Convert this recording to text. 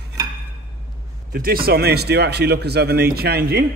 The discs on this do actually look as though they need changing.